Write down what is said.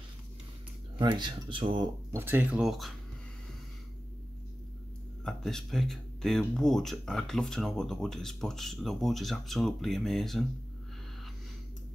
Right, so we'll take a look at this pick. The wood, I'd love to know what the wood is, but the wood is absolutely amazing.